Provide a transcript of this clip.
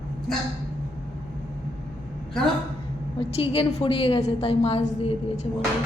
না, কেন? চিকেন ফুরিয়ে গেছে, তাই মাছ দিয়ে দিয়েছে বললো।